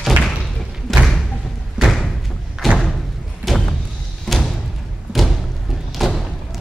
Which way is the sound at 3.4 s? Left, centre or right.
Right.